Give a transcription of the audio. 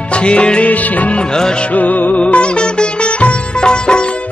ছেড়ে সিংহাসন।